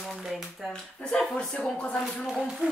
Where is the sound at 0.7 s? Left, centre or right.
Centre.